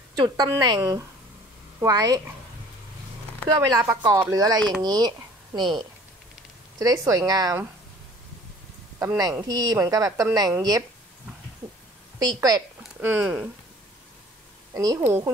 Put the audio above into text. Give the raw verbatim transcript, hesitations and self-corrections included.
จุดตำแหน่ง ไว้ เพื่อเวลาประกอบหรืออะไรอย่างนี้ นี่ จะได้สวยงาม ตำแหน่งที่เหมือนกับแบบตำแหน่งเย็บ ตีเกล็ด อืม อันนี้หูคุณ